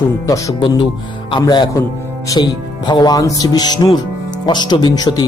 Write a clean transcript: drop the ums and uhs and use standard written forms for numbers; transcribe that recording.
দর্শক বন্ধু, আমরা এখন সেই ভগবান শ্রী বিষ্ণুর অষ্টবিংশতি